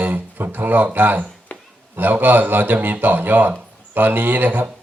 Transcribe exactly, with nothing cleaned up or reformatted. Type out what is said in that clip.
ฝึกข้างนอกได้ แล้วก็เราจะมีต่อยอดตอนนี้นะครับ